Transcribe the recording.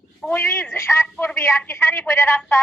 তুই শার্ট পরবি আর কি শাড়ি পরে রাস্তা।